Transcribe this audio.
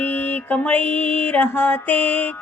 कमळी राहते.